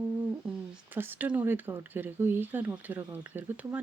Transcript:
First ನೋಡಿದ ಗೌಡಗೆರೆಗೂ ಈಗ ನೋಡ್ತಿರೋ ಗೌಡಗೆರೆಗೂ ತುಂಬಾ.